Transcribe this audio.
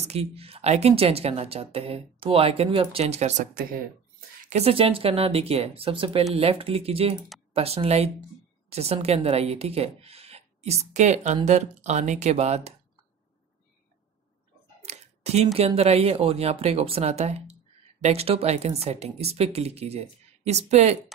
इसकी icon change करना चाहते हैं तो वो आइकन भी आप चेंज कर सकते हैं। कैसे चेंज करना है देखिए, सबसे पहले लेफ्ट क्लिक कीजिए, पर्सनलाइजेशन के अंदर आइए, ठीक है। इसके अंदर आने के बाद थीम के अंदर आइए और यहाँ पर एक ऑप्शन आता है desktop icon setting, इस पर क्लिक कीजिए। इस पर